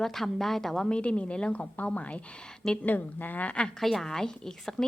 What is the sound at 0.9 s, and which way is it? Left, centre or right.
A woman's voice, left.